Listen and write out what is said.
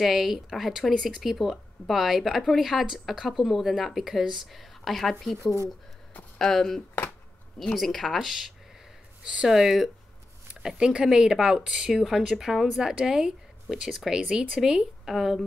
Day I had 26 people buy, but I probably had a couple more than that because I had people using cash. So I think I made about £200 that day, which is crazy to me.